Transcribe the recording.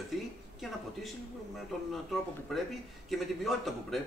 Και να ποτίσει με τον τρόπο που πρέπει και με την ποιότητα που πρέπει.